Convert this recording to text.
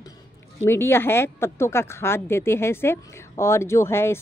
Media है, पत्तों का खाद देते हैं इसे। और जो है।